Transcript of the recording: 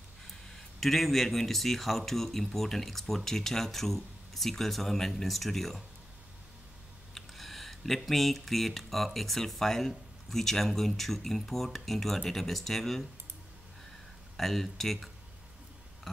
Today we are going to see how to import and export data through SQL Server Management Studio. Let me create a Excel file which I am going to import into our database table. I'll take